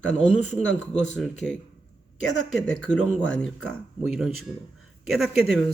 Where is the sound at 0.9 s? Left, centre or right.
Centre.